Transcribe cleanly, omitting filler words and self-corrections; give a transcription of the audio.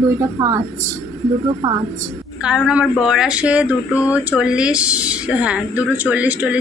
2টা 5, 2টো 5, কারণ আমার বর আসে 2:40, হ্যাঁ 2:40।